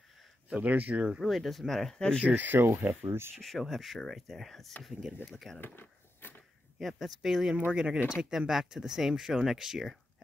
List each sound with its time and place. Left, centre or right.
0.6 s speech: right
1.2 s speech: centre
2.2 s speech: right
3.3 s speech: centre
5.8 s a sound: left
6.8 s speech: centre